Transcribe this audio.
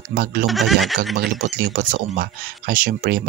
Maglumbayag kag maglibot-libot sa uma. Kay syempre,